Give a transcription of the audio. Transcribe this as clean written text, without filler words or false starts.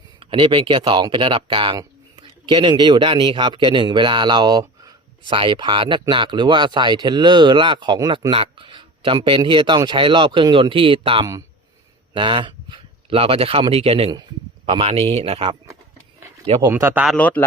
อันนี้เป็นเกียร์2เป็นระดับกลาง เกียร์1จะอยู่ด้านนี้ครับ เกียร์1เวลาเรา ใส่ผานหนักๆหรือว่าใส่เทรลเลอร์ลากของหนักๆจำเป็นที่จะต้องใช้รอบเครื่องยนต์ที่ต่ำ นะ เราก็จะเข้ามาที่เกียร์1ประมาณนี้นะครับ เดี๋ยวผมสตาร์ทรถ